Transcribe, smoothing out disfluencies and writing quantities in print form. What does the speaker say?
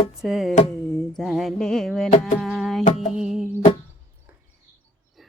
झाले व नाही.